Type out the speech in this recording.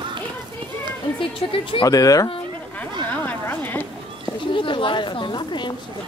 And say trick or treat. Are they there? I don't know. I rung it. They should get their light out. They're not going to answer the